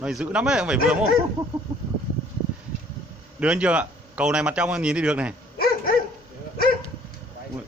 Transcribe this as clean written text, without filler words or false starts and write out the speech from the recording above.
Này dữ lắm ấy, không phải vừa không. Được anh chưa ạ? Cầu này mặt trong nhìn thấy được này.